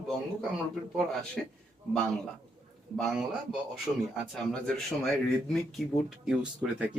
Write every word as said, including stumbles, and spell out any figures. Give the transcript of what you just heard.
বঙ্গ কামরূপের পর আসে বাংলা, বাংলা বা অসমিয়া। আচ্ছা, আমরা যে সময় rhythmic keyboard use করে থাকি।